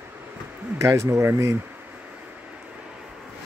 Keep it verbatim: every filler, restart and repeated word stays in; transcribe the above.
You guys know what I mean.